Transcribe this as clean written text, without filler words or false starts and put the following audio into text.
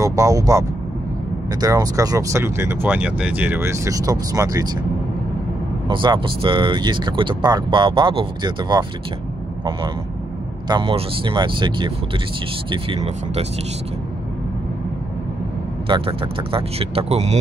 Баобаб. Это, я вам скажу, абсолютно инопланетное дерево. Если что, посмотрите. Ну, запросто. Есть какой-то парк баобабов где-то в Африке, по-моему. Там можно снимать всякие футуристические фильмы, фантастические. Так. Что это такое?